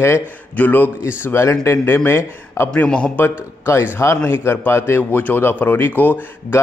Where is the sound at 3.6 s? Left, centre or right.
Left.